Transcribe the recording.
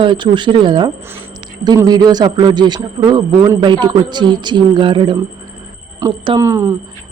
చూసిరు కదా, దీని వీడియోస్ అప్లోడ్ చేసినప్పుడు బోన్ బయటికి వచ్చి చీమ్ గారడం మొత్తం.